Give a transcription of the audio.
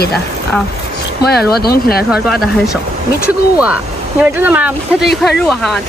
的啊，猫眼螺总体来说抓的很少，没吃够啊。你们知道吗？它这一块肉哈。